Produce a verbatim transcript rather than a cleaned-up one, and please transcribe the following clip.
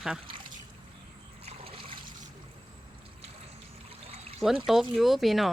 ค่ะ ฝนตกอยู่พี่น้อง